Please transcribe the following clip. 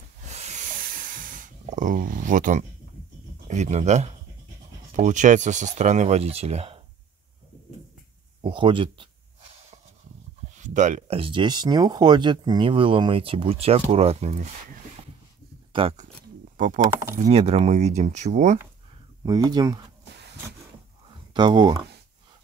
Вот он. Видно, да? Получается, со стороны водителя. Уходит вдаль. А здесь не уходит, не выломайте, будьте аккуратными. Так, попав в недра, мы видим чего? Мы видим того.